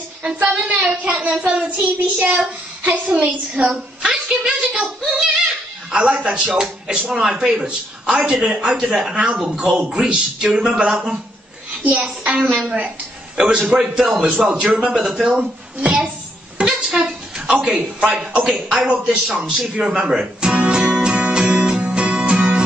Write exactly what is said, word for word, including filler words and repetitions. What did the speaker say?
I'm from America and I'm from the T V show High School Musical. High School Musical! I like that show. It's one of my favorites. I did a, I did a, an album called Grease. Do you remember that one? Yes, I remember it. It was a great film as well. Do you remember the film? Yes. That's good. Okay, right, okay, I wrote this song. See if you remember it.